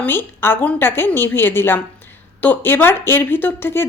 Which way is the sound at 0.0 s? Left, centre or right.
Left.